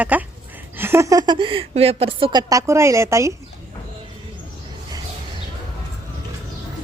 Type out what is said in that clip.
का वेपर सुकट टाकू राहिले ताई.